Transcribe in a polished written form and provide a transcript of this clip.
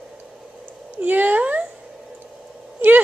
Yeah? Yeah.